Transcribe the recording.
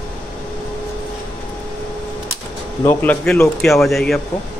Lock लग गए, lock की आवाज़ आएगी आपको।